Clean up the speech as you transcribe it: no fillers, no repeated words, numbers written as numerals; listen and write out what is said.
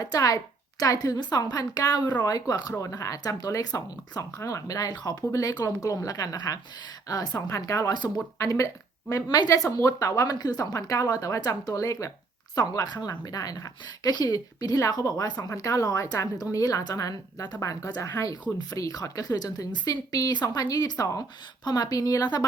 จ่ายถึง 2,900 กว่าโครนนะคะจำตัวเลข2 2ข้างหลังไม่ได้ ขอพูดเป็นเลขกลมๆแล้วกันนะคะ2,900 สมมติ อันนี้ไม่ได้สมมติ แต่ว่ามันคือ 2,900 แต่ว่าจำตัวเลขแบบ 2 หลักข้างหลังไม่ได้นะคะ ก็คือปีที่แล้วเขาบอกว่า 2,900 จ่ายถึงตรงนี้หลังจากนั้นรัฐบาลก็จะให้คุณฟรี kort ก็คือจนถึงสิ้นปี 2022 พอมาปีนี้รัฐบาล